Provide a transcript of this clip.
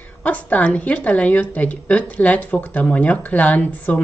Aztán hirtelen jött egy ötlet, fogtam a nyakláncomat,